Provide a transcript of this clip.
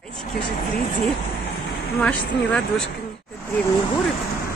Зайчики уже впереди. Машут мне ладошками. Это древний город.